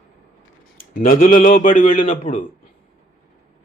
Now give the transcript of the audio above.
నదులలో బడి వెళ్ళినప్పుడు.